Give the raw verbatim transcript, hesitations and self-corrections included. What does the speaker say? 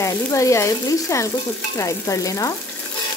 पहली बार आए please channel को सब्सक्राइब कर लेना।